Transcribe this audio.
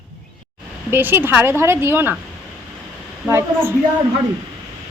বেশি ধারে ধারে দিও না। বিরাট ভারী।